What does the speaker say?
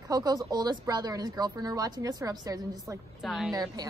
Coco's oldest brother and his girlfriend are watching us from upstairs and just like peeing their pants.